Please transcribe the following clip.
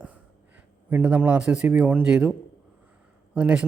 വീണ്ടും നമ്മൾ RCCB on ചെയ്തു. അതിനുശേഷം.